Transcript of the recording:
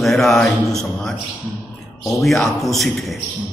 रह रहा है हिंदू समाज, वो भी आक्रोशित है।